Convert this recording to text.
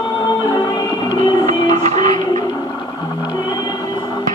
Ainda existe.